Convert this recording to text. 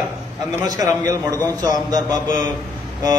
आनी नमस्कार आमगेलो मडगांवचो आमदार बाब.